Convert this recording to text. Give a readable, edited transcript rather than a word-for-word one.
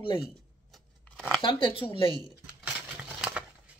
Late. Something too late.